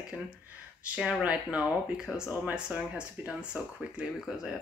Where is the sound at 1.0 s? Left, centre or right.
Centre.